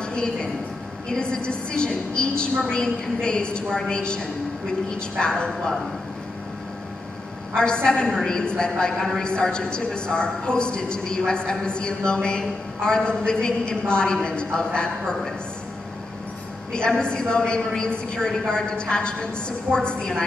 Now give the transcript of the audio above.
Haven. It is a decision each Marine conveys to our nation with each battle won. Our 7 Marines, led by Gunnery Sergeant Tibesar, posted to the U.S. Embassy in Lome, are the living embodiment of that purpose. The Embassy Lome Marine Security Guard Detachment supports the United